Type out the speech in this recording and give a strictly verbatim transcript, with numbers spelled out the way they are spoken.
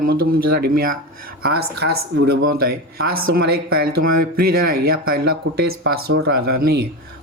म्हणून तुमच्यासाठी मी आज खास व्हिडिओ बनवत आहे. आज तुम्हाला एक फाईल तुम्हाला फ्री देणार आहे. या फाईलला कुठेच पासवर्ड राहणार नाही आहे.